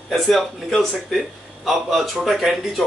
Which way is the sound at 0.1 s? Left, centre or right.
Centre.